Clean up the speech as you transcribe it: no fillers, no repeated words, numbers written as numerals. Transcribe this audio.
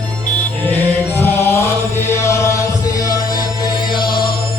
Exaudi orationem meam.